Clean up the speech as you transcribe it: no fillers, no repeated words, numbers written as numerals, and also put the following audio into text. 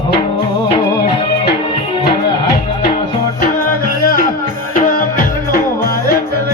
હવે હાથના સોટા ગયા, મિલનો વાયક.